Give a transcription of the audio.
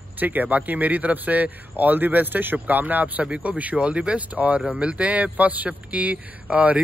ठीक है, बाकी मेरी तरफ से all the best है, शुभकामनाएं आप सभी को, wish you all the best. और मिलते हैं फर्स्ट शिफ्ट की।